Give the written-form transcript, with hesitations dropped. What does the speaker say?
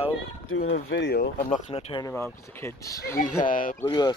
Doing a video. I'm not going to turn around because the kids. We have, look at us.